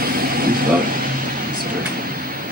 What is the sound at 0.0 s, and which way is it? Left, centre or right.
Vehicle, right.